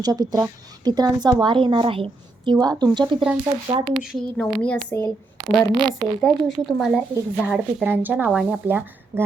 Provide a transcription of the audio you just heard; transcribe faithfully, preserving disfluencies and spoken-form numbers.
पित्रा पितरांचा वार येणार आहे किंवा तुमच्या पितरांचा ज्या दिवशी नवमी असेल, भरणी असेल, त्या दिवशी तुम्हाला एक झाड पितरांच्या नावाने आपल्या.